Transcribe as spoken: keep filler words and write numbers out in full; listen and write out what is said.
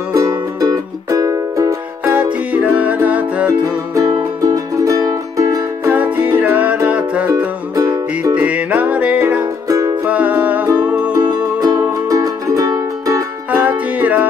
Atira na tātou, atira na tātou, i te nā reira whao. Atira.